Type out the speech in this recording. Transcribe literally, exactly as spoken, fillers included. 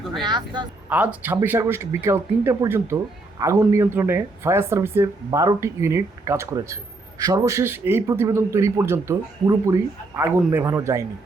আজ ছাব্বিশ আগস্ট বিকাল তিনটা পর্যন্ত আগুন নিয়ন্ত্রণে ফায়ার সার্ভিসের বারোটি ইউনিট কাজ করেছে। সর্বশেষ এই প্রতিবেদন তৈরি পর্যন্ত পুরোপুরি আগুন নেভানো যায়নি।